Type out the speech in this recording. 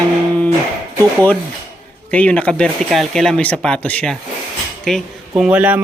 Tukod, okay, yung naka-vertical, kailangan may sapatos siya. Okay? Kung wala